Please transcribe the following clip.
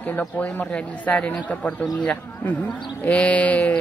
Que lo pudimos realizar en esta oportunidad.